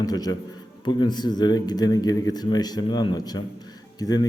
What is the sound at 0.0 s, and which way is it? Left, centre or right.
A man's voice, centre.